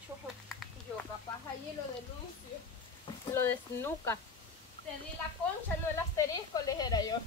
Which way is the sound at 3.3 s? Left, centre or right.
Centre.